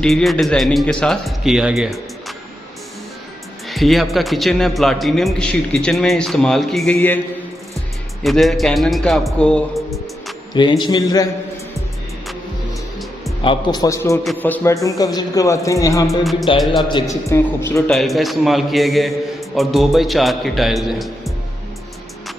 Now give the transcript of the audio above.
Interior designing के साथ किया गया। ये आपका किचन है, प्लाटिनियम की शीट किचन में इस्तेमाल की गई है। इधर कैनन का आपको रेंज मिल रहा है। आपको फर्स्ट फ्लोर के फर्स्ट बेडरूम का विजिट करवाते हैं। यहाँ पे भी टाइल आप देख सकते हैं, खूबसूरत टाइल का इस्तेमाल किया गया है और 2x4 की टाइल्स हैं।